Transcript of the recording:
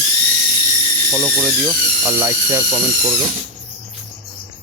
Follow করে দিও আর like, share, comment করবে।